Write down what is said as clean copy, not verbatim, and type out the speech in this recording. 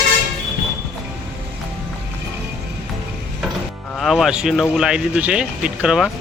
આ વાસ્યું નવું લાવી દીધું છે ફિટ કરવા.